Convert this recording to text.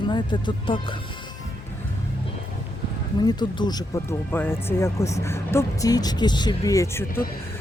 Знаєте, тут так. Мені тут дуже подобається. Якось то птічки щебечуть, тут.